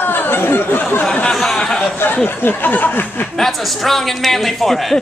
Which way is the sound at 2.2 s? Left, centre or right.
Left.